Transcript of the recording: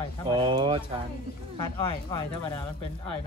อ๋อ ช้าง พันธุ์อ้อย อ้อยธรรมดามันเป็นอ้อย